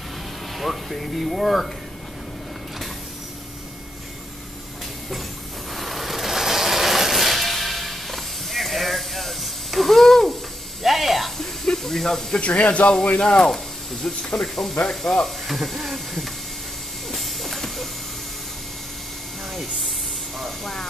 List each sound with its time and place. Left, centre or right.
0.6 s speech: centre
5.8 s mechanisms: centre
10.8 s a sound: centre
11.3 s spray: centre
12.4 s speech: left
13.2 s speech: centre
17.1 s a sound: centre
20.3 s vehicle: centre